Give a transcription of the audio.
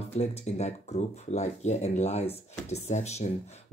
Conflict in that group, like, yeah, and lies, deception.